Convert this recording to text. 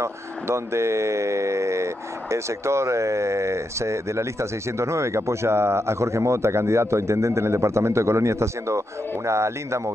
Donde el sector de la lista 609, que apoya a Jorge Motta, candidato a intendente en el departamento de Colonia, está haciendo una linda movilización.